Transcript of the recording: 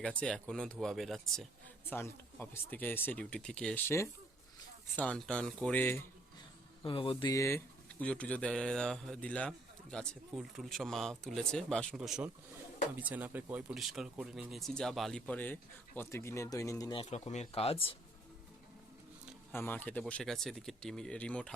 গেছে, এখনও ধোয়া বেরাচ্ছে। স্নান অফিস থেকে এসে, ডিউটি থেকে এসে স্নান টান করে দিয়ে পুজো টুজো দিলাম। গাছে ফুল টুল সব মা তুলেছে, বাসন কোসন বিছানা প্রায় পরিষ্কার করে নিয়ে নিয়েছি। যা বালি পরে প্রত্যেক দিনের দৈনন্দিন এক রকমের কাজ। হ্যাঁ, মা খেতে বসে গেছে, এদিকে টিভি রিমোট।